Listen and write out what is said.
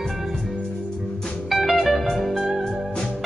(no speech)